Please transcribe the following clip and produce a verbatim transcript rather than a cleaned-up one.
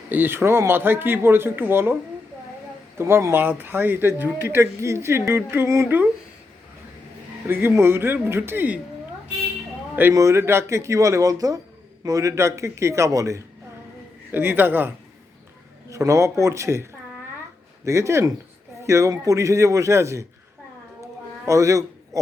এই যে সোনামা, মাথায় কি পড়েছে একটু বলো। তোমার মাথায় এটা ঝুটিটা কি যে ডুটু মুটু, এটা কি ময়ূরের ঝুটি? এই ময়ূরের ডাককে কি বলে বলতো? ময়ূরের ডাককে কেকা বলে। এদিকে তাকা, সোনামা পড়ছে, দেখেছেন কীরকম পরি সেজে বসে আছে, অথচ।